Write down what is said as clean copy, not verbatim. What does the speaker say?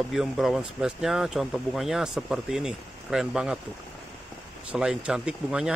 Dendrobium brown splash-nya, contoh bunganya seperti ini, keren banget tuh. Selain cantik bunganya,